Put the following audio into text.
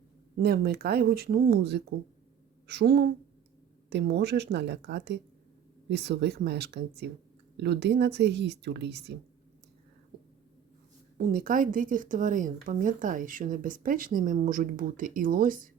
Не вмикай гучну музику. Шумом ти можеш налякати лісових мешканців. Людина – це гість у лісі. Уникай диких тварин. Пам'ятай, що небезпечними можуть бути і лось,